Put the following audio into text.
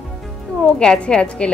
তো ও গেছে আজকে।